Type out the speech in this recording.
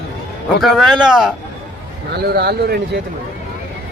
ఒకవేళ 4 రాళ్ళు 2 చేతులు.